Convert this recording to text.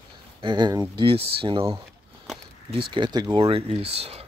And this, you know, this category is